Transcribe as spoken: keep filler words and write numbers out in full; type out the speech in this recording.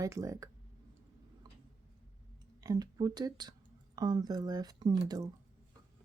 Right leg and put it on the left needle.